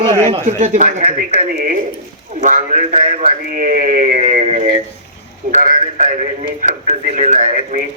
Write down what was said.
ह्या ठिकाणी बांगरे साहेब आणि दराडे साहेब यांनी शब्द दिलेला आहे. मी.